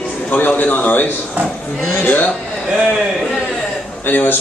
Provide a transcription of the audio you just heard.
How are y'all getting on, alright? Yeah? Anyway,